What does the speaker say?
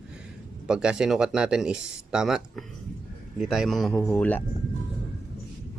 Pagka sinukat natin is tama. Hindi tayo manghuhula.